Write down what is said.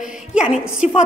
يعني الصفات.